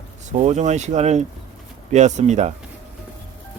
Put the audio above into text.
소중한 시간을 빼앗습니다.